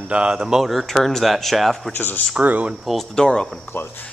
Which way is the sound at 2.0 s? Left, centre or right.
Left.